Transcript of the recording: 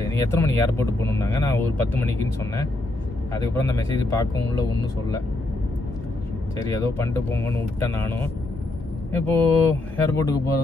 நீங்கள் எத்தனை மணிக்கு ஏர்போர்ட்டு போகணுன்னாங்க. நான் ஒரு 10 மணிக்குன்னு சொன்னேன். அதுக்கப்புறம் அந்த மெசேஜ் பார்க்கவும் இல்லை, ஒன்றும் சொல்ல. சரி ஏதோ பண்ணிட்டு போங்கன்னு விட்டேன் நானும். இப்போது ஏர்போர்ட்டுக்கு போகிறது.